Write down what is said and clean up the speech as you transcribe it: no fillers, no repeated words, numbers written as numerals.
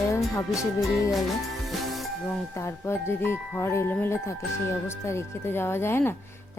অফিসে বেরিয়ে গেল এবং তারপর যদি ঘর এলোমেলো থাকে সেই অবস্থা রেখে তো যাওয়া যায় না।